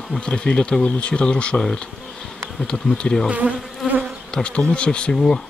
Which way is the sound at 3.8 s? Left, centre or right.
Centre.